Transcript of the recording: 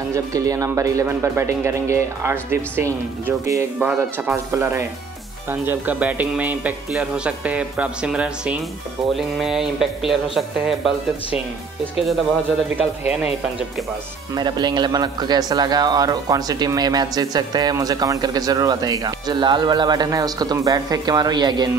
पंजाब के लिए नंबर 11 पर बैटिंग करेंगे अर्शदीप सिंह, जो कि एक बहुत अच्छा फास्ट बॉलर है। पंजाब का बैटिंग में इम्पैक्ट प्लेयर हो सकते हैं प्रभसिमरन सिंह, बॉलिंग में इम्पैक्ट प्लेयर हो सकते हैं बलतेज सिंह। इसके ज़्यादा बहुत ज़्यादा विकल्प है नहीं पंजाब के पास। मेरा प्लेइंग 11 आपको कैसा लगा और कौन सी टीम में मैच जीत सकते हैं मुझे कमेंट करके जरूर बताइएगा। जो लाल वाला बटन है उसको तुम बैट फेंक के मारो या गेंद।